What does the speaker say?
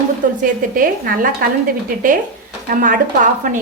சோம்புத்தூள் சேர்த்துட்டு நல்லா கலந்து விட்டுட்டு நம்ம அடுப்பு ஆஃப் பண்ணி.